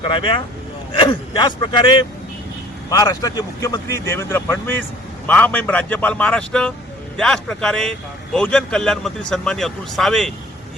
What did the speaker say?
कराव्या. त्याच प्रकारे महाराष्ट्राचे मुख्यमंत्री देवेंद्र फडणवीस, महामहिम राज्यपाल महाराष्ट्र, त्याच प्रकारे बहुजन कल्याण मंत्री सन्माननीय अतुल सावे.